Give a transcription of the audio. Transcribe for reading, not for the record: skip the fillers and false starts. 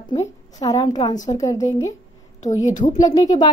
में सारा हम ट्रांसफ़र कर देंगे। तो ये धूप लगने के बाद।